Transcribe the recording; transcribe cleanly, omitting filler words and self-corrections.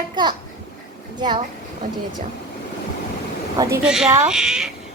যাও ওদিকে, যাও ওদিকে যাও।